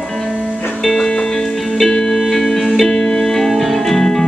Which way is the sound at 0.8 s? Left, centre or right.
Centre.